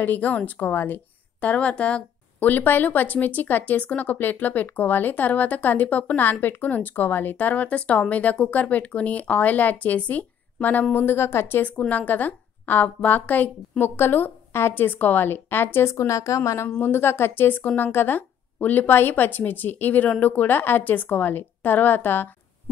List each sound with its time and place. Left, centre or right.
0.0 s speech: left
2.5 s speech: left
11.1 s a woman's voice: left
11.9 s speech: left
13.8 s speech: left
15.9 s a woman's voice: left
16.8 s speech: left